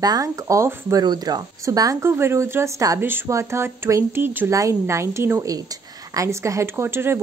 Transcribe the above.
Bank of Baroda. So Bank of Baroda establish हुआ था 20 जुलाई 1908 and इसका हेडक्वार्टर है।